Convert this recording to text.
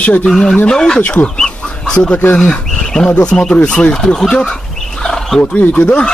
Обращайте внимание на уточку. Все-таки она досматривает своих трех утят. Вот, видите, да?